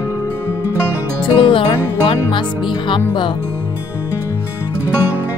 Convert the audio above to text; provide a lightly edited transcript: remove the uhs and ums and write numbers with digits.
To learn, one must be humble.